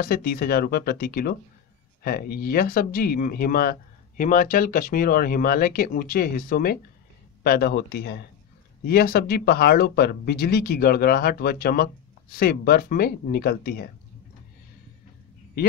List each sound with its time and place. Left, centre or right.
0.0 s speech: left